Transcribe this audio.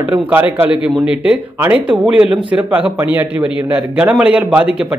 மற்றும் காரைக்காலுக்கு முன்னிட்டு அனைத்து ஊழியர்களும் சிறப்பாக பணியாற்றி வருகின்றனர். கனமழையால் பாதிக்கப்பட்ட